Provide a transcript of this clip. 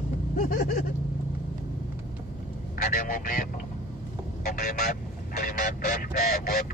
Ada yang mau beli matras kak buat.